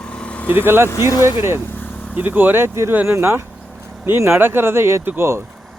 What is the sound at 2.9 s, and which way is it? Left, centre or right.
Speech, right.